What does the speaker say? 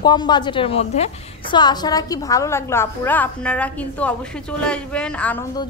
কম বাজেটের মধ্যে। সো আশা রাখি ভালো লাগলো আপুরা। আপনারা কিন্তু অবশ্যই চলে আসবেন আনন্দ।